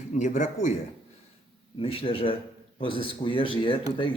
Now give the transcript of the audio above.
Nie brakuje. Myślę, że pozyskujesz je tutaj.